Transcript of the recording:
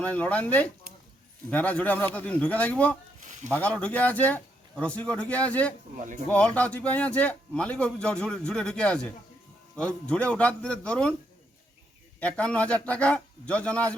লড়াইন দেয় ভেড়া ঝুড়ে আমরা ততদিন ঢুকে থাকবো। বাগালও ঢুকে আছে, রসিকও ঢুকে আছে, গহলটাও চিপাই আছে, মালিকও ঝুড়ে ঢুকে আছে। তো ঝুড়ে উঠার দিলে ধরুন 51,000 টাকা যোজনা আসবে।